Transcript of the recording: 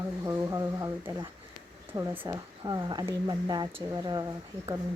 हळूहळू हळूहळू त्याला थोडंसं आधी मंद आचेवर हे करून.